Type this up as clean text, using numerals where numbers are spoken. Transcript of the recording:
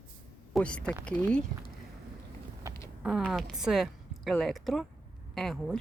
Ось такий. Це електро, еголь.